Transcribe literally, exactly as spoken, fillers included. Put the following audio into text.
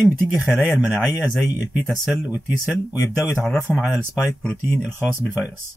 بتيجي خلايا المناعية زي ال beta cell وال T cell ويبداوا يتعرفوا على ال spike protein الخاص بالفيروس.